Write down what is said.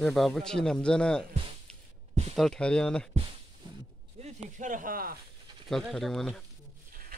Ia babuchi namjana gital tariangana. Gital tariangana.